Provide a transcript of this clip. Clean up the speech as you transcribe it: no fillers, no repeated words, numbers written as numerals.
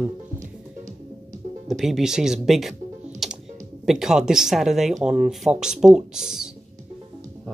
The PBC's big, big card this Saturday on Fox Sports.